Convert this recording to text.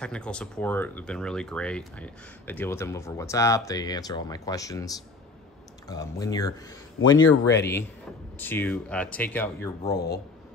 Technical support have been really great. I deal with them over WhatsApp. They answer all my questions. When you're ready to take out your roll,